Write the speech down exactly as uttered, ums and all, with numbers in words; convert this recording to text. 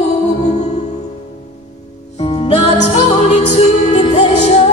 And I told you to be patient.